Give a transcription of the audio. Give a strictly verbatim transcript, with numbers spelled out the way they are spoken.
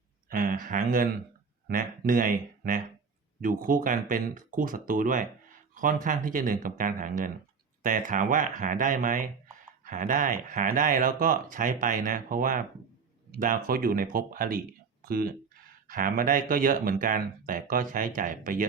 หาเงินนะเหนื่อยนะอยู่คู่กันเป็นคู่ศัตรูด้วย ค่อนข้างที่จะเหนื่อยกับการหาเงิน แต่ถามว่าหาได้ไหม หาได้หาได้แล้วก็ใช้ไปนะ เพราะว่า ดาวเขาอยู่ในภพอริคือ หามาได้ก็เยอะเหมือนกัน แต่ก็ใช้จ่ายไปเยอะ